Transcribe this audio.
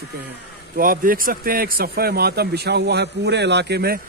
चुके हैं। तो आप देख सकते हैं एक सफ़े मातम बिछा हुआ है पूरे इलाके में।